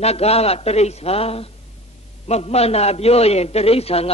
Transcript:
နဂါးကတိရစ္ဆာန်၊ မမှန်တာပြောရင် တိရစ္ဆာန်က